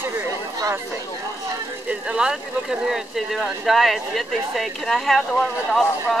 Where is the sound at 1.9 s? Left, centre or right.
Centre.